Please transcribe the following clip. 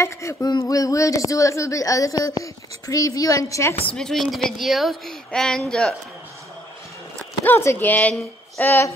We'll just do a little preview and checks between the videos, and not again.